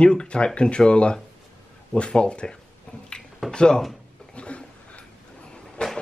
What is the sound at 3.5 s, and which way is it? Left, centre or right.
Speech, centre.